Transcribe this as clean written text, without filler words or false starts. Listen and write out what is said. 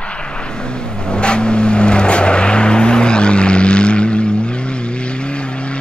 (no speech)